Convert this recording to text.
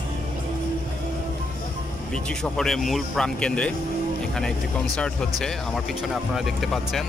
বিচি শহরের মূল প্রাণকেন্দ্রে এখানে একটি কনসার্ট হচ্ছে। আমার পিছনে আপনারা দেখতে পাচ্ছেন।